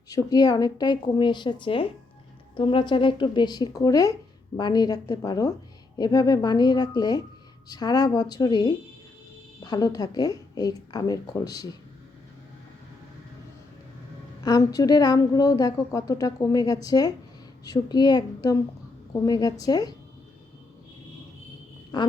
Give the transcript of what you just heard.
শুকিয়ে অনেকটাই কমে এসেছে। তোমরা চাইলে একটু বেশি করে বানিয়ে রাখতে পারো। এভাবে বানিয়ে রাখলে সারা বছরই ভালো থাকে এই আমের খলসি। আমচুরের আমগুলোও দেখো কতটা কমে গেছে, শুকিয়ে একদম কমে গেছে।